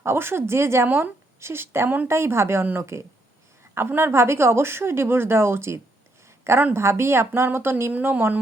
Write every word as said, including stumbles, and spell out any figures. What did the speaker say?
অবশ্য যে যেমন সে তেমনটাই ভাবে অন্যকে। আপনার ভাবিকে অবশ্যই ডিভোর্স দেওয়া উচিত, কারণ ভাবি আপনার মতো নিম্ন মন।